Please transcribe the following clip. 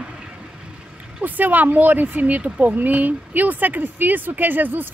O seu amor infinito por mim e o sacrifício que Jesus